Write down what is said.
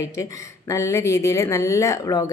നല്ല രീതിയിൽ നല്ല വ്ളോഗ്.